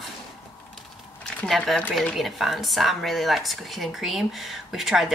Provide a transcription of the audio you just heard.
Never really been a fan. Sam really likes cookies and cream. We've tried the